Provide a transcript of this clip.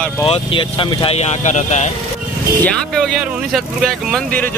और बहुत ही अच्छा मिठाई यहाँ का रहता है। यहाँ पे हो गया रोहिणी सतपुर का एक मंदिर।